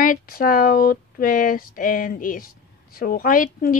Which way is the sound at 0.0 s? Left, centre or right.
Left.